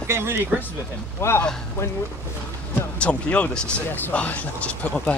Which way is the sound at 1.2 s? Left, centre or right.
Left.